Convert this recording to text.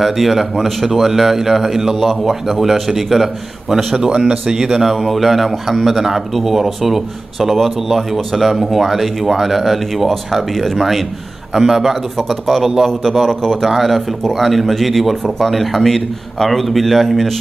هادي له، ونشهد أن لا إله إلا الله وحده لا شريك له، ونشهد أن سيدنا ومولانا محمدا عبده ورسوله، صلوات الله وسلامه عليه وعلى آله وأصحابه أجمعين. أما بعد، فقد قال الله تبارك وتعالى في القرآن المجيد والفرقان الحميد: أعوذ بالله من